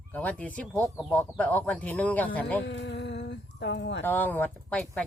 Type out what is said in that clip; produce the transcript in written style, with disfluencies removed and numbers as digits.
ก็วันที่16ก็บอกก็ไปออกวันที่1จังซั่นเด้ ตองวด ตองวดไป